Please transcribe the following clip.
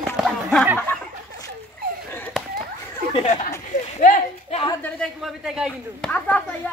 হাত ধরে তাই কুমাবি তাই গাই কিন্তু। আচ্ছা আচ্ছা।